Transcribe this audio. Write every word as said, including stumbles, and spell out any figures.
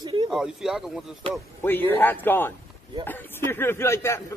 Oh, you see, I got one to the stove. Wait, your hat's gone. Yeah. You're gonna be like that.